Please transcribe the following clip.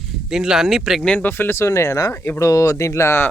దీంట్లో అన్ని pregnant buffaloes ఉన్నాయన్నా. ఇప్పుడు దీంట్లో.